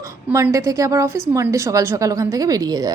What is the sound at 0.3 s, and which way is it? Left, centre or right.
Speech, centre.